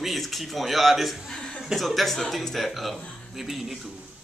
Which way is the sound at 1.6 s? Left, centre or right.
Centre.